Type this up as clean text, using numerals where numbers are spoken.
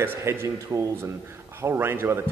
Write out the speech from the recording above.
Hedging tools and a whole range of other